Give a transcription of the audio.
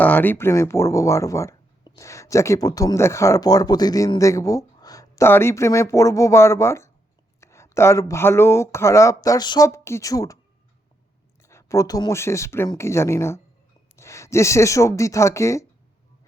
তারই প্রেমে পড়ব বারবার। যাকে প্রথম দেখার পর প্রতিদিন দেখব, তারই প্রেমে পড়ব বারবার। তার ভালো খারাপ, তার সব কিছুর প্রথম ও শেষ প্রেম কি জানি না, যে শেষ অবধি থাকে।